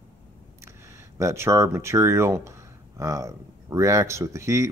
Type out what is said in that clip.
That charred material reacts with the heat.